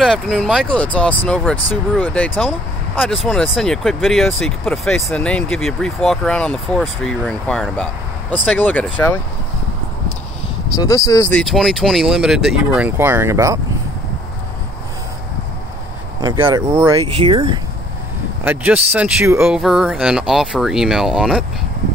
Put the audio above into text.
Good afternoon, Michael. It's Austin over at Subaru at Daytona. I just wanted to send you a quick video so you could put a face to the name, give you a brief walk around on the Forester you were inquiring about. Let's take a look at it, shall we? So this is the 2020 Limited that you were inquiring about. I've got it right here. I just sent you over an offer email on it.